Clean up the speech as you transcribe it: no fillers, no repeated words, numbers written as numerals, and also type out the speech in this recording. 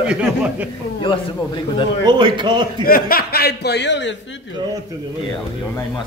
Ja sam imao brigu da... Ovo je katil. Aj pa jel je vidio? Katil je. Je, ali ona ima.